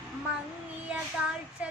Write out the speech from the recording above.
മങ്ങിയ കാഴ്ച.